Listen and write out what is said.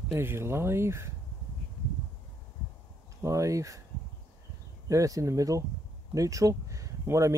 There's your live, earth in the middle, neutral. And what I mean